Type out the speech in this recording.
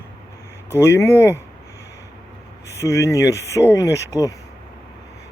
Клеймо, сувенір, солнышко.